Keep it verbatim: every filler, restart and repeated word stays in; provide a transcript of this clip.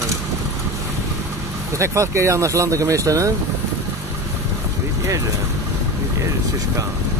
Hvordan nógv folk er annars landingarmiðstøðini? Vi er, vi er cirka.